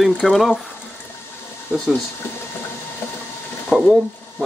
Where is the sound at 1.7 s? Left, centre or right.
Right.